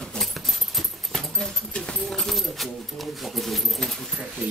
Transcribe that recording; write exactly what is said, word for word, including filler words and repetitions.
サンフランシスコ講和条約を通ることで独立したという。